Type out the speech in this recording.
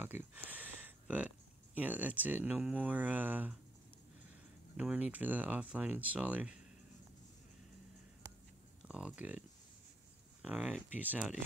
But yeah, that's it. No more need for the offline installer. All good. Alright, peace out.